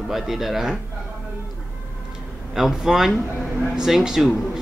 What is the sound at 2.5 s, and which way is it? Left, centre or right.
Speech, centre.